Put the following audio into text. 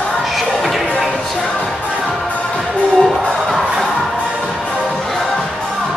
Shoulder.